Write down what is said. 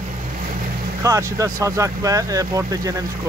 Karşıda Sazak ve Porto Ceneviz.